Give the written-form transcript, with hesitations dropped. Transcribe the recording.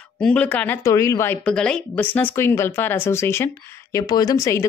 உங்களுக்கான தொழில் வாய்ப்புகளை business queen welfare association எப்பொழுதும் செய்து.